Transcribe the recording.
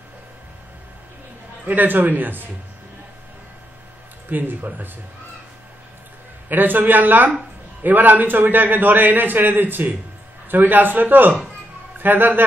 এটা ছবি নিয়ে আসছি, পিএনজি করা আছে, এটা ছবি আনলাম। এবার আমি ছবিটাকে ধরে এনে ছেড়ে দিচ্ছি, ছবিটা আসলো তো, ফেদার।